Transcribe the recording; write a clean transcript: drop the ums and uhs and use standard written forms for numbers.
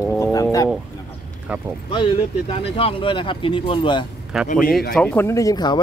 สามแซ่บนะครับ ครับผม ก็อย่าลืมติดตามในช่องด้วยนะครับกินนี่อ้วนรวย ครับคนนี้สองคนนี้ได้ยินข่าวว่า